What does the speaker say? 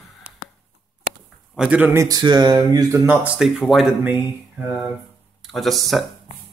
I didn't need to use the nuts they provided me. I just set